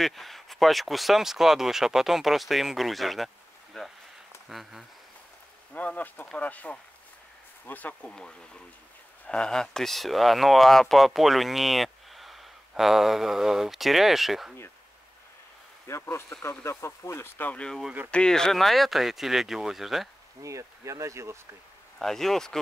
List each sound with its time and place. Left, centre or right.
0.0 s speech: centre
3.8 s a sound: centre
4.5 s speech: centre
5.7 s speech: left
8.1 s speech: centre
15.9 s speech: left
17.5 s speech: centre
20.4 s speech: right
21.9 s speech: centre